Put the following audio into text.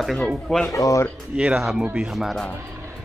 ऊपर और ये रहा मूवी हमारा।